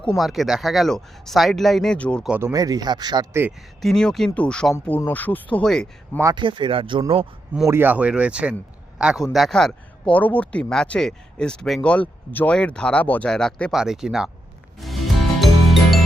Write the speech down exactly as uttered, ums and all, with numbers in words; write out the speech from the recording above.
কুমারকে দেখা গেল সাইডলাইনে জোর কদমে রিহ্যাব সারতে। তিনিও কিন্তু সম্পূর্ণ সুস্থ হয়ে মাঠে ফেরার জন্য মরিয়া হয়ে রয়েছেন। এখন দেখার পরবর্তী ম্যাচে ইস্টবেঙ্গল জয়ের ধারা বজায় রাখতে পারে কিনা।